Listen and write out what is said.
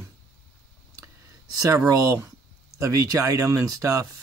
Several of each item and stuff.